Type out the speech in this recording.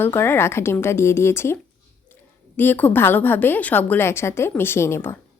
করা রাখা ডিমটা দিয়ে দিয়েছি। দিয়ে খুব ভালোভাবে সবগুলো একসাথে মিশিয়ে নেব।